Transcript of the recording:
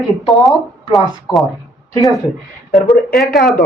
কি? তৎ প্লাস কর, ঠিক আছে। তারপরে একাদশ।